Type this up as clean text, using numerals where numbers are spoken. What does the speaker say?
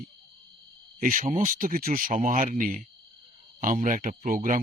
এই সমস্ত কিছু সমাহার নিয়ে আমরা একটা প্রোগ্রাম।